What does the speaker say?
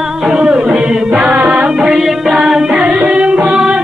छोड़ बाबुल का घर।